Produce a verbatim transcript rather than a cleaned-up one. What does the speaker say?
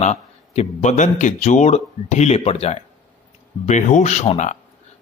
कि बदन के जोड़ ढीले पड़ जाएं, बेहोश होना।